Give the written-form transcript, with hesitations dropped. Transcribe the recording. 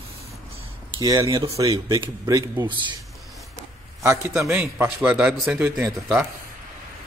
Que é a linha do freio, brake boost. Aqui também, particularidade do 180, tá?